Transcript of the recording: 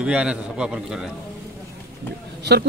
भी आ रहे हैं सबको अपन कर रहे हैं। सर।